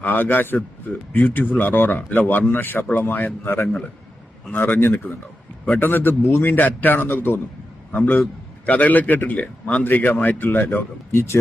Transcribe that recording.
ആകാശത്ത് ബ്യൂട്ടിഫുൾ അറോറ, ചില വർണ്ണശബളമായ നിറങ്ങൾ നിറഞ്ഞു നിൽക്കുന്നുണ്ടാവും. പെട്ടെന്ന് ഇത് ഭൂമിന്റെ അറ്റാണെന്നൊക്കെ തോന്നും. നമ്മൾ കഥകളിൽ കേട്ടിട്ടില്ലേ, മാന്ത്രികമായിട്ടുള്ള ലോകം. ഈ